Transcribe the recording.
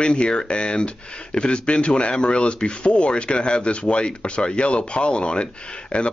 In here, and if it has been to an amaryllis before, it's going to have this yellow pollen on it, and the